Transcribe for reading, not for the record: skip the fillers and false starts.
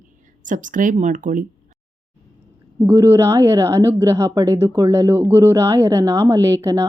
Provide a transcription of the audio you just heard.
Subscribe ಮಾಡ್ಕೊಳ್ಳಿ. ಗುರುರಾಯರ ಅನುಗ್ರಹ ಪಡೆದುಕೊಳ್ಳಲು ಗುರುರಾಯರ ನಾಮಲೇಖನ.